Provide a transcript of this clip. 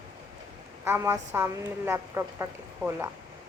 আমার সামনে ল্যাপটপটাকে খোলা।